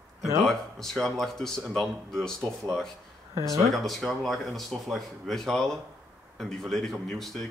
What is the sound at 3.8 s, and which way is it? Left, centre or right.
Speech, centre.